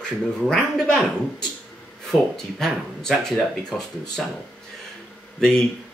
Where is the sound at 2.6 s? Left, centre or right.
Centre.